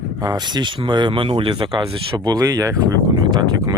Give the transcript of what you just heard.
А всі ж минулі закази, що були, я їх виконую, так як ми.